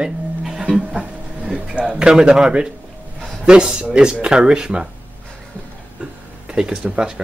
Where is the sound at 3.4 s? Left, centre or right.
Centre.